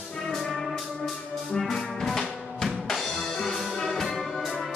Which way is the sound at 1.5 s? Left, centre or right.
Centre.